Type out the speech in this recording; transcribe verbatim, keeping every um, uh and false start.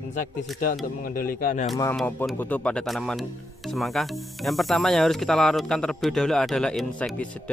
Insektisida untuk mengendalikan hama maupun kutu pada tanaman semangka. Yang pertama yang harus kita larutkan terlebih dahulu adalah insektisida.